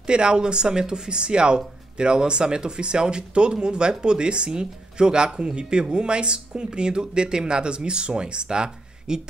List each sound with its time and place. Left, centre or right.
0.0 s speech: right